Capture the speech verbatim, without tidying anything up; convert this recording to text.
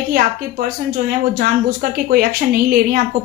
कि आपके पर्सन जो है वो जानबूझ करके कोई एक्शन नहीं ले रही हैं, आपको।